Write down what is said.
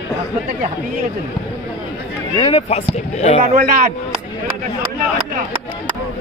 আপনারটা কি হাঁপিয়ে গেছেন? না, first. Well done, well done.